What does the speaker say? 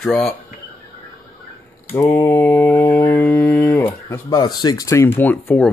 Drop. Oh, that's about a 16.4